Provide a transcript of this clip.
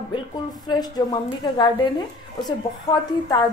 बिल्कुल फ्रेश जो मम्मी का गार्डन है उसे बहुत ही ताज़ा।